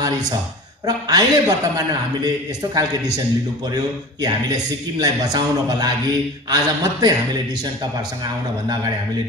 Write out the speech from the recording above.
छ। र अहिले वर्तमानमा हामीले यस्तो खालको डिसिसन लिनु पर्यो कि हामीले सिक्किमलाई बचाउनको लागि आज मात्रै हामीले डिसिसन तपाईँहरूसँग आउनभन्दा अगाडि हामीले।